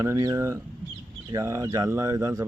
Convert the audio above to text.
माननीय या जालना विधानसभा.